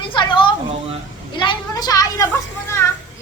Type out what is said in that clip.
Sa loob. Oo nga. Ilayin mo na siya, ilabas mo na.